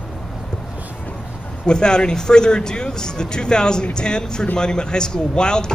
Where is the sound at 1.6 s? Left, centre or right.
Left.